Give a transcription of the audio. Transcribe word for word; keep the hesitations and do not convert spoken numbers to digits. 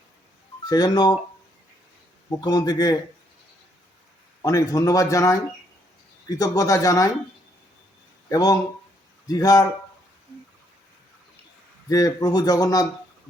সেজন্য মুখ্যমন্ত্রীকে অনেক ধন্যবাদ জানাই, কৃতজ্ঞতা জানাই এবং দীঘার যে প্রভু জগন্নাথ।